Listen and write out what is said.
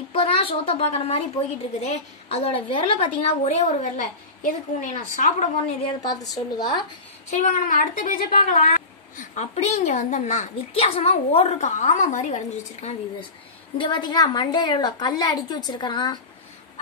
இப்போதான் சோத்தை பார்க்குற மாதிரி போய்கிட்டு இருக்குது. அதோட விரலை பார்த்தீங்கன்னா ஒரே ஒரு விரலை. எதுக்கு உன்னை நான் சாப்பிட போறேன்னு எதையாவது பார்த்து சொல்லுதா? சரி வாங்க நம்ம அடுத்த பேஜை பார்க்கலாம். அப்படியே இங்கே வந்தோம்னா வித்தியாசமாக ஓடுறதுக்கு ஆமை மாதிரி வரைஞ்சி வச்சிருக்கான் வியூவர்ஸ். இங்கே பார்த்தீங்கன்னா மண்டையில உள்ள கல்லை அடுக்கி வச்சிருக்கிறான்.